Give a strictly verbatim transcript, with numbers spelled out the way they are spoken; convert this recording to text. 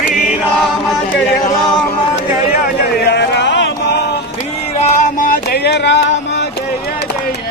Srirama Jaya Rama Jaya Jaya Rama. Srirama Jaya Rama Jaya Jaya.